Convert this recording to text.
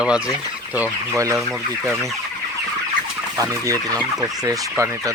বাজে, তো ব্রয়লার মুরগিকে আমি পানি দিয়ে দিলাম। তো ফ্রেশ পানিটা।